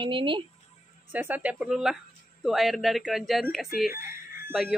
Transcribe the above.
Ini ni, saya rasa tidak perlulah tu air dari kerajaan kasih bagi.